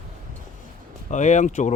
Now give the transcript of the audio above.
해양 쪽으로.